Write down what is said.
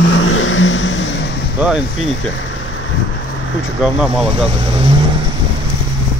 Да, Infiniti. Куча говна, мало газа, короче.